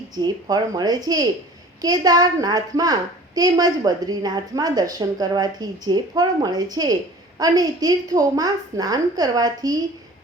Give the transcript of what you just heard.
જે ફળ મળે છે, કેદારનાથમાં તેમજ બદ્રીનાથમાં દર્શન કરવાથી જે ફળ મળે છે અને તીર્થોમાં સ્નાન કરવાથી.